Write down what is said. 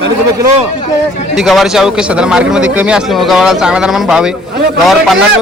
ती गवारची आवक सध्या मार्केटमध्ये कमी असल्यामुळे गवाराला चांगला दरम्यान भाव आहे. गवार 50.